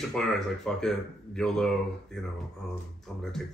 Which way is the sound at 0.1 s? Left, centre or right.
Centre.